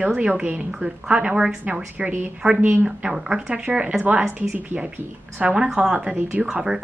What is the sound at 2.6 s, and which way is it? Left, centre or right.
Speech, right.